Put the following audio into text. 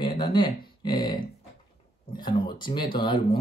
名なね、知名度のあるもの。